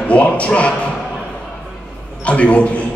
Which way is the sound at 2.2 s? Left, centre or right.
Left.